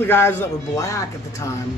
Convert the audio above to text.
The guys that were black at the time.